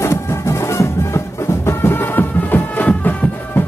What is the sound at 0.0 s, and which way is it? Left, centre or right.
Music, left.